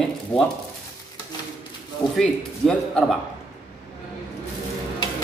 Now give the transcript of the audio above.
Bois وفيه ديال 4.